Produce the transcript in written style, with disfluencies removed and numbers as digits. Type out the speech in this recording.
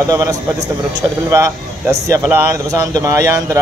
वनस्पतिस्तवृक्षबिल्वा तस्य फलानि तपसान्तु मायान्तर।